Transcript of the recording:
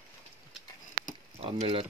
အမ့ၢ်လၢ